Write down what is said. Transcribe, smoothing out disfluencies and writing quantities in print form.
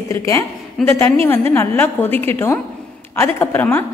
சேர்த்துருக்கேன். இந்த தண்ணி வந்து நல்லா கொதிக்கட்டும். அதுக்கப்புறமா